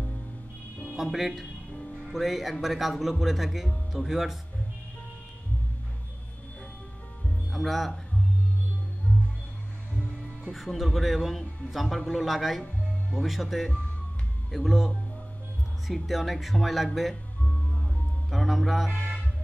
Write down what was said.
Complete করেই একবারে কাজগুলো করে থাকি। তো ভিউয়ার্স, আমরা খুব সুন্দর করে এবং জাম্পারগুলো লাগাই। ভবিষ্যতে এগুলো ছিঁড়তে অনেক সময় লাগবে, কারণ আমরা।